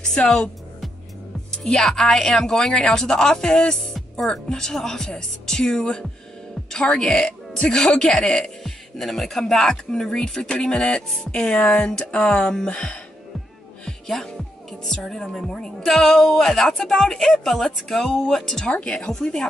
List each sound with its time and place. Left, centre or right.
0.0 s speech: centre
1.8 s speech: centre
11.1 s a sound: centre
12.4 s speech: centre
13.8 s music: centre
15.0 s speech: centre